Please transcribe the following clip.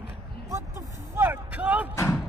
What the fuck, coach?